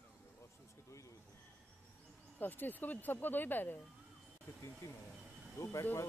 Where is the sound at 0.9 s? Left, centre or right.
Left.